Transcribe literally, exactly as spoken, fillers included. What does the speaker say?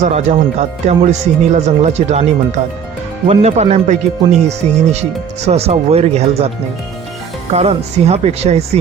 राजा म्हणतात, त्यामुळे सिंहिणीला जंगलाची राणी म्हणतात. वन्य प्राण्यांपैकी कुणीही सिंहिणीशी सहसा वैर घ्यायला जात नाही, कारण सिंहापेक्षाही सिंह.